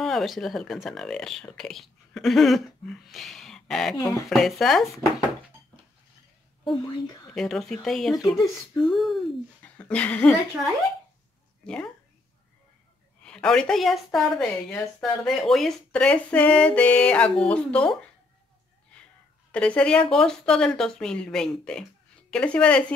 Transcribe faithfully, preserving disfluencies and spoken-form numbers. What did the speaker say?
A ver si las alcanzan a ver. Ok. Ah, con fresas. Oh my God. Es rosita y azul. Look At the spoon. Should I try it? ¿Ya? Ahorita ya es tarde, ya es tarde. Hoy es trece de agosto. trece de agosto del dos mil veinte. ¿Qué les iba a decir?